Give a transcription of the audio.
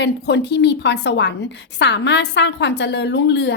เป็นคนที่มีพรสวรรค์ สามารถสร้างความเจริญรุ่งเรือง